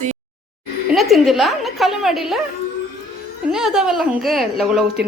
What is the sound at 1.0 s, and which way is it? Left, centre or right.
A woman's voice, centre.